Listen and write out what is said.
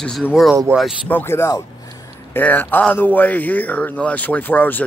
In the world where I smoke it out. And on the way here, in the last 24 hours,